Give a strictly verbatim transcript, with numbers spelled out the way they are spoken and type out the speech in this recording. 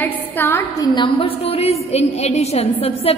Let's start the number stories in addition. सबसे।